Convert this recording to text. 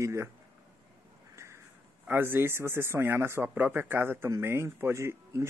Às vezes, se você sonhar na sua própria casa também, pode